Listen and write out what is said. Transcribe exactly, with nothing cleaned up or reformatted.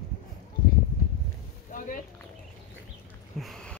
All good?